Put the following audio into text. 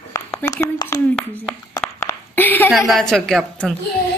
Bakalım kim bitirecek. Sen daha çok yaptın.